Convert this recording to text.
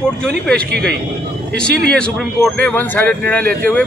Report क्यों नहीं पेश की गई? इसीलिए सुप्रीम कोर्ट ने वन साइडेड निर्णय लेते हुए।